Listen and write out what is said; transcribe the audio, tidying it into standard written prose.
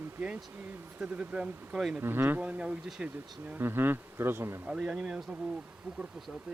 5 i wtedy wybrałem kolejne 5, żeby one miały gdzie siedzieć, nie? Mhm, rozumiem. Ale ja nie miałem znowu pół korpusa.